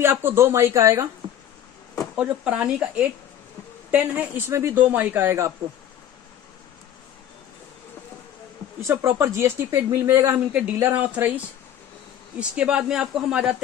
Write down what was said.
आपको 2 माइक आएगा और जो परानी का 810 है इसमें भी 2 माइक आएगा आपको। इसमें proper GST paid मिल मिलेगा, हम इनके डीलर हैं ऑथराइज। इसके बाद में आपको हम आ जाते।